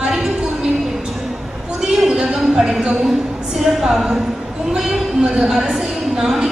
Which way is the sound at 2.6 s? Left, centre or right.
Right.